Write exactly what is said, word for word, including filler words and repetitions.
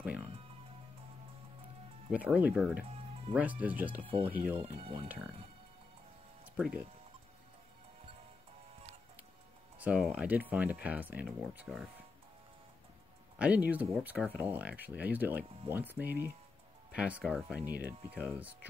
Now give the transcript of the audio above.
Cleon. With Early Bird, Rest is just a full heal in one turn. It's pretty good. So I did find a pass and a Warp Scarf. I didn't use the Warp Scarf at all, actually. I used it like once, maybe? Pass Scarf I needed because